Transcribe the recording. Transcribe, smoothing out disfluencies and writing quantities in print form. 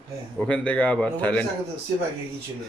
ওখান থেকে আবার থাইল্যান্ড। সিপাকে গিয়েছিল।